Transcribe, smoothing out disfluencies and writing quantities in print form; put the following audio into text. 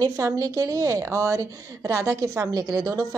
Family के लिए और राधा के फैमिली के लिए, दोनों।